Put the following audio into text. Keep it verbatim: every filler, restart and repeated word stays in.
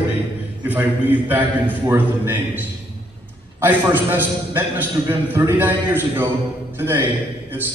Me if I weave back and forth in names. I first met Mister Bim thirty-nine years ago today at